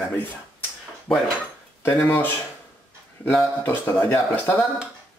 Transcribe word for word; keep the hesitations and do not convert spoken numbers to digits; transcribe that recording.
Meliza. Bueno, tenemos la tostada ya aplastada.